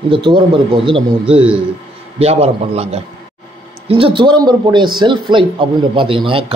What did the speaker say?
இந்த துவரம்பருப்பை வந்து நம்ம வந்து வியாபாரம் பண்ணலாங்க. இந்த துவரம்பருப்புடைய செல்ஃப் லைஃப் அப்படின்ற பார்த்தீங்கன்னா